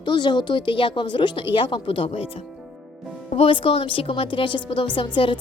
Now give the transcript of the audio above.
Тут же готуйте, як вам зручно і як вам подобається. Обов'язково напишіть коментаря, чи сподобався вам цей рецепт.